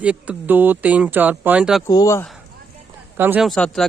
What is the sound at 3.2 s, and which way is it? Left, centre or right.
Speech, centre.